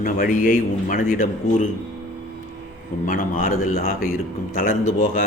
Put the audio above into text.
வழியை உன் மனதிடம் கூறு. உன் மனம் ஆறுதலாக இருக்கும். தளர்ந்து போக.